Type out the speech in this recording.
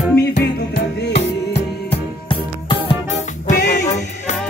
Me vendo outra vez. Vem.